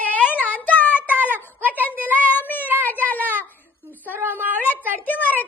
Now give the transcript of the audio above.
येईल आमच्या हाताला, वचन दिलं आम्ही राजाला. सर्व मावळे चढतीवर.